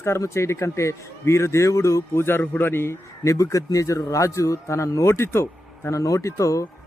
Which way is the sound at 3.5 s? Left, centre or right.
Left.